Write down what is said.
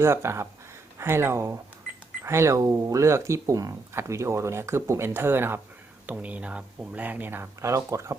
ลือกนะครับ ให้เราเลือกที่ปุ่มอัดวิดีโอตัวนี้คือปุ่ม enter นะครับ ตรงนี้นะครับ ปุ่มแรกเนี่ยนะครับ แล้วเรากดเข้า